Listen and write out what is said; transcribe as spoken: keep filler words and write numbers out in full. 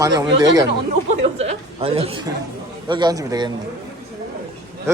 많이 없는데 여기 앉. 언니 오빠 여자야? 아니, 여기 앉으면 되겠네.